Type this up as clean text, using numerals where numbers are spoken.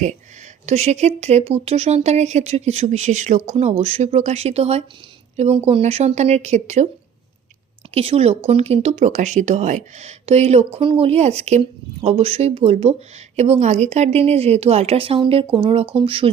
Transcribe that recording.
তো সেক্ষেত্রে পুত্র সন্তানের ক্ষেত্রে কিছু বিশেষ লক্ষণ অবশ্যই প্রকাশিত হয় এবং কন্যা সন্তানের ক্ষেত্রেও কিছু লক্ষণ কিন্তু প্রকাশিত হয়। তো এই লক্ষণগুলি আজকে অবশ্যই বলবো। এবং আগেকার দিনে যেহেতু আলট্রাসাউন্ডের কোনো রকম